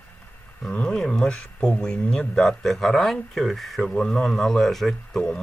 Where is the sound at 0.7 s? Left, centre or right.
Centre.